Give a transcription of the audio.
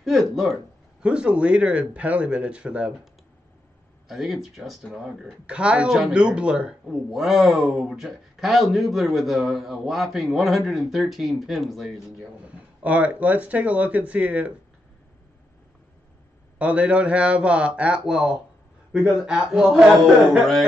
Good Lord. Who's the leader in penalty minutes for them? I think it's Justin Auger. Kyle Nubler. Whoa. Kyle Nubler with a whopping 113 pims, ladies and gentlemen. All right, let's take a look and see if... Oh, they don't have Atwell. Because Atwell